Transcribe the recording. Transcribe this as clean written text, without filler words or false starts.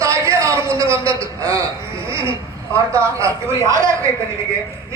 ಹಾಗೆ ನಾನು ಮುಂದೆ ಬಂದದ್ದು. ಪಾರ್ಥ, ಇವರು ಯಾರಾಗ್ಬೇಕು ನಿನಗೆ?